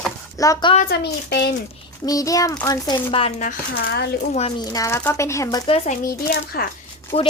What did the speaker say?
แล้วก็จะมีเป็น medium ออนเซน bun นะคะ หรืออูมามินะ แล้วก็เป็นแฮมเบอร์เกอร์ไซส์ medium ค่ะกูเด